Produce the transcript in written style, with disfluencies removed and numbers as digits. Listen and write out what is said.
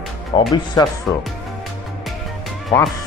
অবিশ্বাস্য। 500।